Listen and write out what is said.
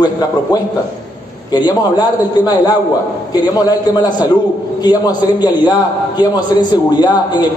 Nuestra propuesta. Queríamos hablar del tema del agua, queríamos hablar del tema de la salud, qué íbamos a hacer en vialidad, qué íbamos a hacer en seguridad, en